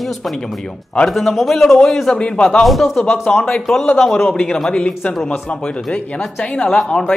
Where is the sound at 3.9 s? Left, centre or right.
Centre.